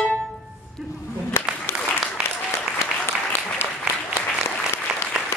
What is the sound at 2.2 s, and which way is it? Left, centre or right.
Applause, left.